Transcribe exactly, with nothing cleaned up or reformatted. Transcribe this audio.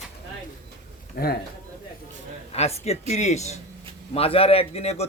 হ্যাঁ, আজকে তিরিশ, মাজার একদিনে।